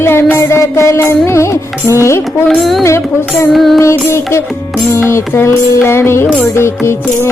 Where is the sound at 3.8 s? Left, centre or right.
Left.